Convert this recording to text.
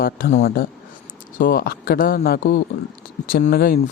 Part అనమాట. So అక్కడ నాకు చిన్నగా.